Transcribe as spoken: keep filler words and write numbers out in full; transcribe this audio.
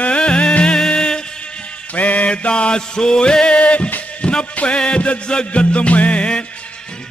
पैदा सोए न पैद जगत में।